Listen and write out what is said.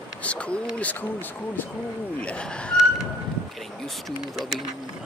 School, school, school, school. Getting used to vlogging.